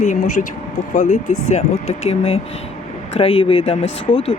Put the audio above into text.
Можуть похвалитися от такими краєвидами сходу.